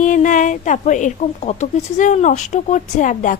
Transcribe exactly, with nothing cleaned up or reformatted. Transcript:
নেয়, তারপর এরকম কত কিছু যে ও নষ্ট করছে। আর দেখো।